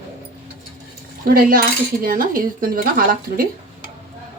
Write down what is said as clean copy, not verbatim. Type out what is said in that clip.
ನೋಡಿ, ಎಲ್ಲ ಹಾಕಿಟ್ಟಿದ್ದೀನಿ ನಾನು. ಇದಕ್ಕೆ ನಾನು ಇವಾಗ ಹಾಲು ಹಾಕ್ತೀನಿ ನೋಡಿ.